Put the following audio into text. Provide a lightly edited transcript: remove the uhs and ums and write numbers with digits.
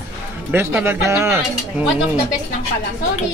Best talaga. One of the best lang pala. Sorry.